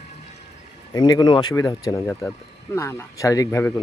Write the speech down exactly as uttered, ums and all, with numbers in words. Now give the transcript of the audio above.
এমনি কোনো অসুবিধা হচ্ছে না যাতায়াত? না না। শারীরিকভাবে কোনো?